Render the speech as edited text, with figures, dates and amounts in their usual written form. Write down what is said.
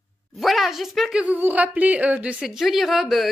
Voilà, j'espère que vous vous rappelez de cette jolie robe.